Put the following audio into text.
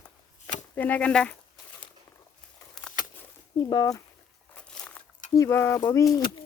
เป็นไงกันดะ มีบอ มีบอบ่มี